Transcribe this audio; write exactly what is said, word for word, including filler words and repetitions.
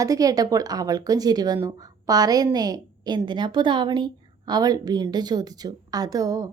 അത് കേട്ടപ്പോൾ അവൾക്കും ചിരി വന്നു. പറയുന്നേ, എന്തിനാപ്പോ ധാവണി? അവൾ വീണ്ടും ചോദിച്ചു. അതോ.